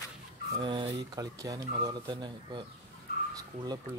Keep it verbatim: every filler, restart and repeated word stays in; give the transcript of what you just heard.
ഈ കളിക്കാനും അതുപോലെ തന്നെ ഇപ്പോൾ സ്കൂളിലെ പിള്ളേർ.